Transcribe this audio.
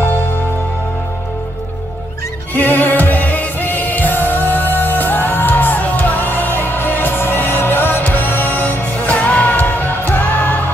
You raise me up so I can stand on mountains.